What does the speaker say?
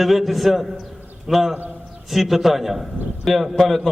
Дивитися на ці питання. Пам'ятного.